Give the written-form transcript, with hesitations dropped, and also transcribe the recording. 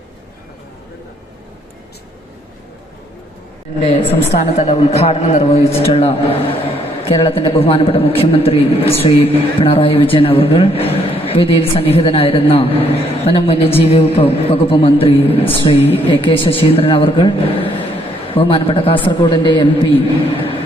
സംസ്ഥാനതല ഉദ്ഘാടനം നിർവഹിച്ചിട്ടുള്ള കേരളത്തിന്റെ ബഹുമാനപ്പെട്ട മുഖ്യമന്ത്രി ശ്രീ പിണറായി വിജയൻ അവർ, വേദിയിൽ സന്നിഹിതനായിരുന്ന വനം വന്യജീവി വകുപ്പ് മന്ത്രി ശ്രീ AK Saseendran അവർ, ബഹുമാനപ്പെട്ട കാസർഗോഡിന്റെ MP.